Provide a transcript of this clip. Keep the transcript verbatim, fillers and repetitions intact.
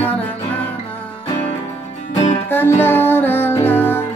(no speech)